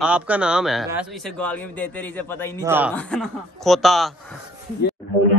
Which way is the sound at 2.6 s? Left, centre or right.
Centre.